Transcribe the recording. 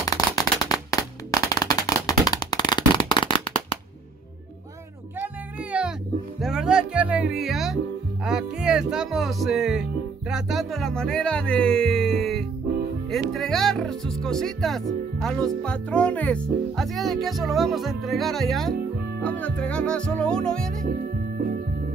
Bueno, qué alegría, de verdad qué alegría. Aquí estamos tratando la manera de entregar sus cositas a los patrones. Así es de que eso lo vamos a entregar allá. Vamos a entregarlo, solo uno viene.